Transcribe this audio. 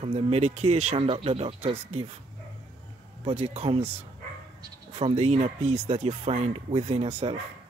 From the medication that the doctors give, but it comes from the inner peace that you find within yourself.